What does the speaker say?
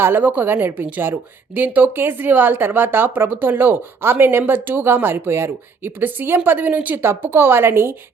అలవోకగా నడిపించారు. దీంతో కేజ్రీవాల్ తర్వాత ప్రభుత్వంలో ఆమె నెంబర్ 2గా మారిపోయారు. ఇప్పుడు సీఎం పదవి నుంచి తప్పుకోవాలని